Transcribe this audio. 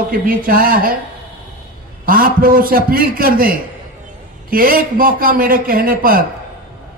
के बीच आया है। आप लोगों से अपील कर दें कि एक मौका मेरे कहने पर।